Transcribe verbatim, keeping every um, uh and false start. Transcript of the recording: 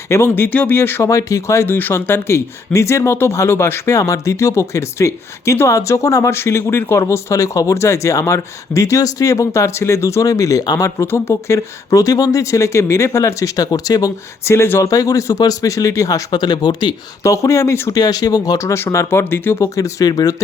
এবং দ্বিতীয় বিয়ের সময় ঠিক হয় দুই সন্তানকেই নিজের মতো ভালোবাসবে আমার দ্বিতীয় পক্ষের স্ত্রী। কিন্তু আজ যখন আমার শিলিগুড়ির কর্মস্থলে খবর যায় যে আমার দ্বিতীয় স্ত্রী এবং তার ছেলে দুজনে মিলে আমার প্রথম পক্ষের প্রতিবন্ধী ছেলেকে মেরে ফেলার চেষ্টা করছে এবং ছেলে জলপাইগুড়ি সুপার স্পেশালিটি হাসপাতালে ভর্তি, তখনই আমি ছুটে আসি এবং ঘটনা শোনার পর দ্বিতীয় পক্ষের স্ত্রীর বিরুদ্ধে।